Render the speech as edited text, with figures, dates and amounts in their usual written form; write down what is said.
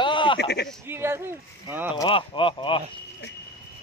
वाह वाह वाह।